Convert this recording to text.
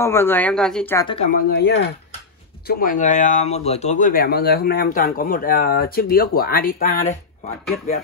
Mọi người, em Toàn xin chào tất cả mọi người nhá. Chúc mọi người một buổi tối vui vẻ mọi người. Hôm nay em Toàn có một chiếc đĩa của Adita đây, họa tiết vẽ.